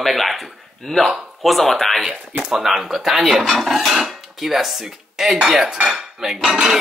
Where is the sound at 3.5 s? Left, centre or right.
Centre.